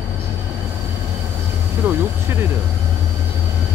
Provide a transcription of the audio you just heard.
키로 6, 7이래.